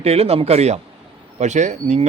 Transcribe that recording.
Detail നമുക്കറിയാം. പക്ഷേ നിങ്ങൾ